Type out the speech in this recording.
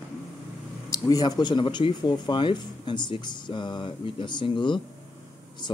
We have question number 3, 4, 5, and 6 with a single.